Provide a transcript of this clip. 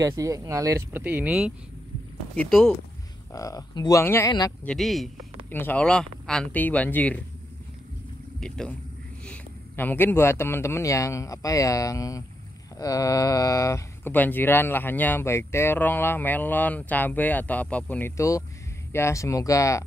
Irigasi ngalir seperti ini itu buangnya enak, jadi insya Allah anti banjir gitu. Nah, mungkin buat teman-teman yang kebanjiran lahannya, baik terong lah, melon, cabai atau apapun itu ya, semoga